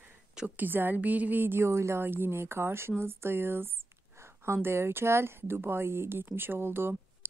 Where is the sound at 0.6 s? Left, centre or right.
Right.